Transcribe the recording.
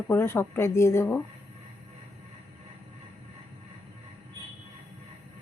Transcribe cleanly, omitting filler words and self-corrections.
করে সবটাই দিয়ে দেবো।